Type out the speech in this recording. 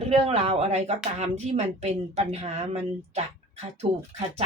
เรื่องราวอะไรก็ตามที่มันเป็นปัญหามันจะถูกขจัด